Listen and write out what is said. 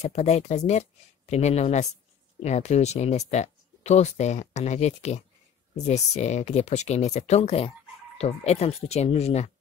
Совпадает размер, примерно у нас прививочное место толстое, а на ветке здесь, где почка имеется, тонкая, то в этом случае нужно.